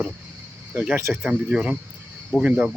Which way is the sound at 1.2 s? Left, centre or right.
Centre.